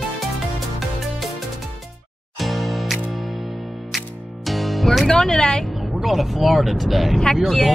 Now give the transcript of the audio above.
Where are we going today? We're going to Florida today. Heck yeah.